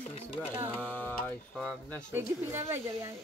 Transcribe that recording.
آی، فام نشد. دیگه فیلم نمی‌گم یعنی.